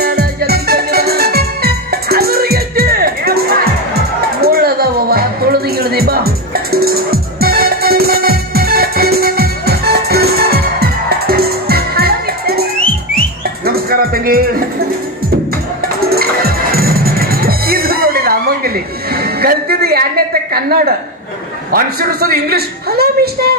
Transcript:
ಜಲ್ದಿ ಜಲ್ದಿ ಬಾ. ಅದ್ರಗೆತ್ತಿ ಮುಳ್ಳದವ ತುಳಿದು ಗಿಳಿದಿ ಬಾ. ನಮಸ್ಕಾರ ತಂಗಿ. ಇದು ನೋಡಿ ಅಮಂಗಲಿ ಕಲ್ತಿದ್ದು ಎರಡನೇ ಕನ್ನಡ, ಅನುಸರಿಸೋದು English. Hello mister.